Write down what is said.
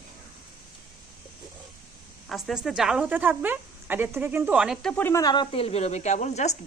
আস্তে আস্তে জাল হতে থাকবে, আর এর থেকে কিন্তু অনেকটা পরিমাণ আরও তেল বেরোবে। কেবল জাস্ট।